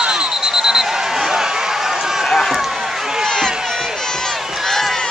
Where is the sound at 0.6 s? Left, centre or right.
Centre.